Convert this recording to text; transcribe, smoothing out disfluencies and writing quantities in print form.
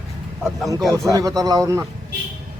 ಅದು ನಮ್ಮ ಕೆಲಸ. ವಸೂಲಿ ಬರ್ತಾರಲ್ಲ ಅವ್ರನ್ನ.